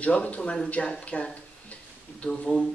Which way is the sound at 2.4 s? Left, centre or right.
Centre.